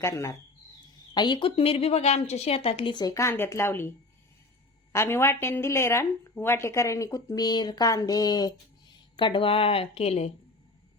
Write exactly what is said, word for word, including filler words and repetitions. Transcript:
करणार. ही कोथमीर बी बघा, आमच्या शेतातलीच आहे, कांद्यात लावली. आम्ही वाट्याने दिले रान, वाटेकऱ्यांनी कोथमीर, कांदे, कडवाळ केले.